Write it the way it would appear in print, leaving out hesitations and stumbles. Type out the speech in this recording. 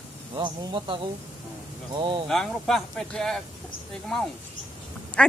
Wah, mumet aku. Oh. Lah, ngrubah PDF iku mau.